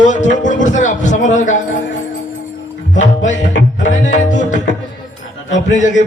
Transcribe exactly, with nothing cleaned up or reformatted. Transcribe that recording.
थोडं पुढे पुढे सर, समोर का? हा, भाई, नहीं नहीं, तू अपनी जगह.